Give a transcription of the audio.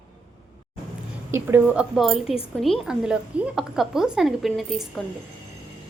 ఇప్పుడు ఒక బౌల్ తీసుకుని అందులోకి ఒక కప్పు శనగపిండిని తీసుకోండి.